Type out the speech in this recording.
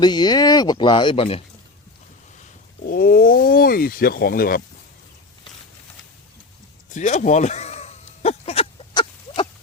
ได้อีกบักลาไอ้บัดเนี่ย โอ้ย เสียของเลยครับ เสียหัวเลย